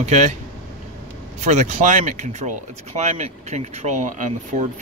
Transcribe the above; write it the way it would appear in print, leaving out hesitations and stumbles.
Okay? For the climate control. It's climate control on the Ford.